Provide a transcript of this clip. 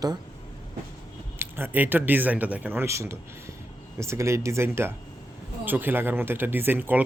আর এইটার ডিজাইনটা দেখেন অনেক সুন্দর। বেসিক্যালি এই ডিজাইনটা চোখে লাগার মতো একটা ডিজাইন।